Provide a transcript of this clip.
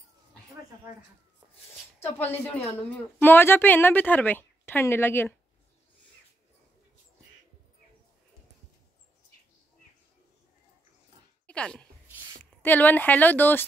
चप्पल नहीं देनी आनो। मोजा पहनना भी थर भाई, ठंडी लगे। तेलवन हेलो दोस्त।